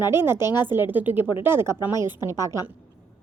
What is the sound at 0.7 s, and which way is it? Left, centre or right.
A woman's voice, right.